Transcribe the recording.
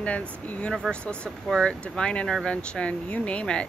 Universal support, divine intervention, you name it.